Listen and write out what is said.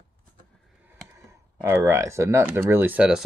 All right, so nothing to really set us